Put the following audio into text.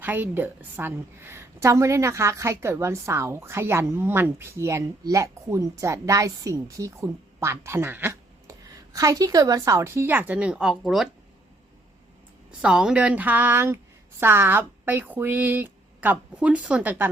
ไพ่ The Sun จำไว้เลยนะคะ ใครเกิดวันเสาร์ขยันหมั่นเพียร และคุณจะได้สิ่งที่คุณปรารถนา ใครที่เกิดวันเสาร์ที่อยากจะหนึ่งออกรถ สองเดินทางสามไปคุยกับหุ้นส่วนต่างๆ